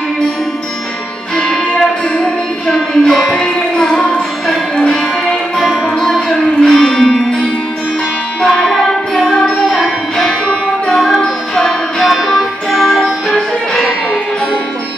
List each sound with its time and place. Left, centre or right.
2.1 s music: centre
5.6 s music: centre
6.0 s music: centre
8.4 s music: centre
11.1 s music: left
12.0 s music: centre